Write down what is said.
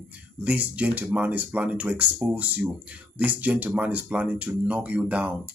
This gentleman is planning to expose you. This gentleman is planning to knock you down.